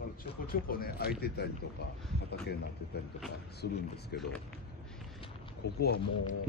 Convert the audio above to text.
ちょこちょこね、空いてたりとか畑になってたりとかするんですけど、ここはもう。